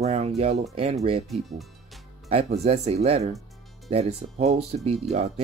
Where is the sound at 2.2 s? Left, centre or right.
Centre.